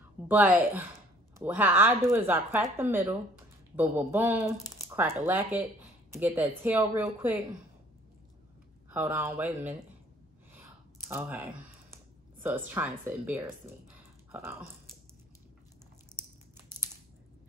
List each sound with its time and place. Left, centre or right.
0.3 s speech: centre
8.9 s speech: centre
10.5 s a sound: centre
12.4 s speech: centre